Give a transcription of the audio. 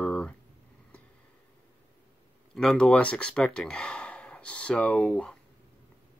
Nonetheless expecting. So.